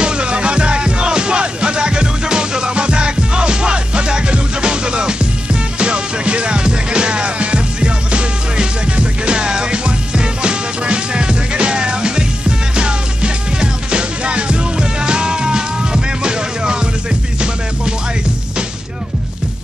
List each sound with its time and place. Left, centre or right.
0.0 s music: right